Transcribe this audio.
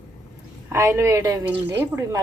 Oil వేడవ్వింది. ఇప్పుడు.